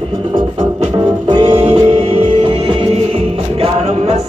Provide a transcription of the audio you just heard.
We got a message.